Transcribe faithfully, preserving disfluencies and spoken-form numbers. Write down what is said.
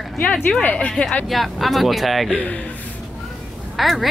Yeah, do it. I, yeah, I'm okay. We'll tag you. All right.